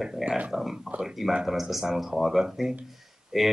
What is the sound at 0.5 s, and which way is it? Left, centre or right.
Speech, centre.